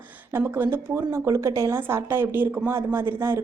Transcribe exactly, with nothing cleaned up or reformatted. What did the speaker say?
நமக்கு வந்து பூர்ண கொழுக்கட்டையெல்லாம் சாப்பிட்டா எப்படி இருக்குமோ அது மாதிரி தான் இருக்கும்.